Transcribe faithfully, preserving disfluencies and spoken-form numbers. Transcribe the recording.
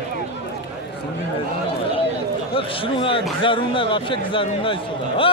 Шруна гзаруна, вообще гзаруна истода.